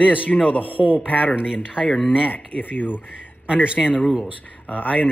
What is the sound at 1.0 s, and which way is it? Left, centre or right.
Speech, left.